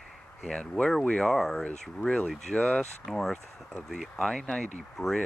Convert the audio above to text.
And where we are is really just north of the I-90 bridge.